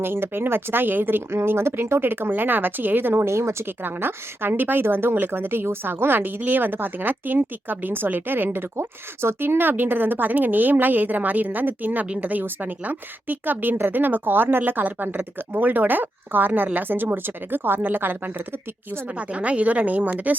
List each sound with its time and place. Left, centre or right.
0.0 s speech: right
12.0 s speech: centre
12.3 s speech: right
19.0 s speech: right